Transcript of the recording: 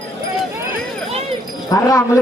కర్ర.